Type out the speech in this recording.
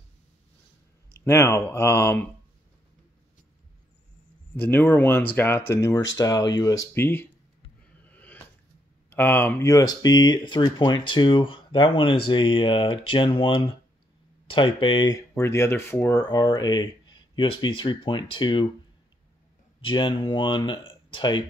Now, the newer one's got the newer style USB. USB 3.2. That one is a Gen 1 Type A, where the other four are a USB 3.2 Gen 1 Type